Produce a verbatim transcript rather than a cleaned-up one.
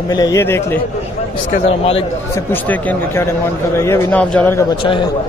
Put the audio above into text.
मिले। ये देख ले, इसके ज़रा मालिक से पूछते हैं कि इनका क्या डिमांड कर रहे हैं। ये भी नाफ जालर का बच्चा है।